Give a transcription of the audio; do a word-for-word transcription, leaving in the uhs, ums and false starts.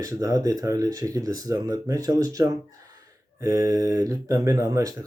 Daha detaylı şekilde size anlatmaya çalışacağım. E, lütfen beni anlayışla.